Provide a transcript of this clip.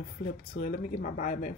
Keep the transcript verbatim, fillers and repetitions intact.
Flip to it. Let me get my Bible.